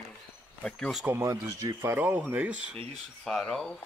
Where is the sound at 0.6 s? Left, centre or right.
Centre.